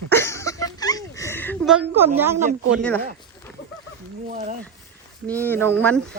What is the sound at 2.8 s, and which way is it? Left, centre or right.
Speech, centre.